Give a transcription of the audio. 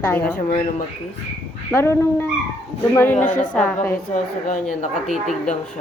Tayo. Hindi nga siya marunong mag-kiss. Marunong na. Gumano na siya sa akin. Nagpapakiss ako sa kanya, nakatitig lang siya.